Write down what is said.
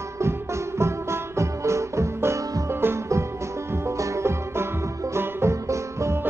(no speech)